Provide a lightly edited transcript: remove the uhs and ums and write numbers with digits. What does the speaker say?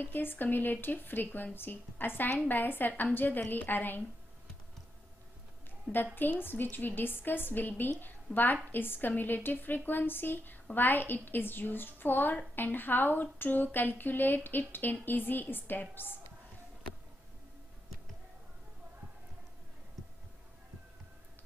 Is cumulative frequency, assigned by Sir Amjad Ali Arain. The things which we discuss will be what is cumulative frequency, why it is used for, and how to calculate it in easy steps.